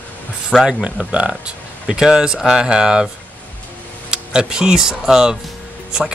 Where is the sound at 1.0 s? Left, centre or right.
Right.